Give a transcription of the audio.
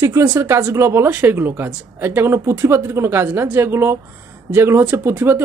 সিকোয়েন্সের কাজগুলো বলা সেগুলো কাজ, এটা কোনো পুঁথিপাতির কোনো কাজ না, যেগুলো হচ্ছে পুঁথিপাতি।